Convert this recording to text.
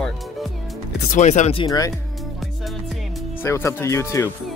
It's a 2017, right? 2017. Say what's up to YouTube.